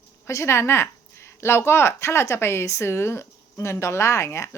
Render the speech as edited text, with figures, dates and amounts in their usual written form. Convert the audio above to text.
เพราะฉะนั้นน่ะ เราก็ถ้าเราจะไปซื้อเงินดอลลาร์อย่างเงี้ย